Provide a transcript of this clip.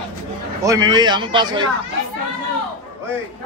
Oye, mi vida, dame un paso ahí.